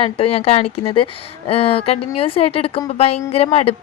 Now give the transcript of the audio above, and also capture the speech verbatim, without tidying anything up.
കേട്ടോ ഞാൻ കാണിക്കുന്നത്. കണ്ടിന്യൂസ് ആയിട്ട് എടുക്കുമ്പോൾ ഭയങ്കര മടുപ്പ്.